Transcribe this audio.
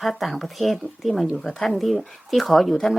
ระต่างประเทศที่มาอยู่กับท่านที่ขออยู่ท่าน